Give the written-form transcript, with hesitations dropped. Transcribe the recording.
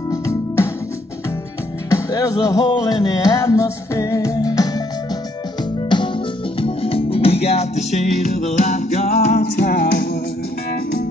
There's a hole in the atmosphere. We got the shade of the lifeguard tower.